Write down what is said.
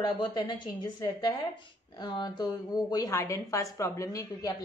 बहुत है ना चेंजेस रहता है, तो वो कोई hard and fast problem नहीं, क्योंकि आप।